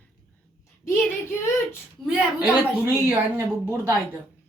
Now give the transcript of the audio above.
1, 2, 3. Mine buradan başlıyor. Evet, bunu yiyor anne, bu buradaydı.